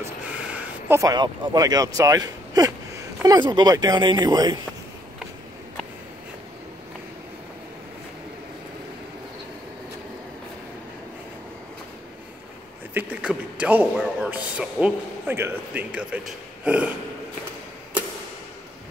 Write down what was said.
I'll find out when I get outside. I might as well go back down anyway. I think that could be Delaware or so. I gotta think of it.